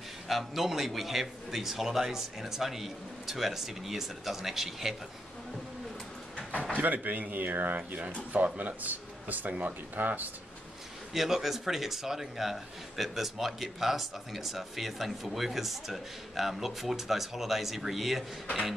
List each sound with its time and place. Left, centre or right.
0.3 s a man's voice: centre
6.8 s speech: right
11.1 s a man's voice: centre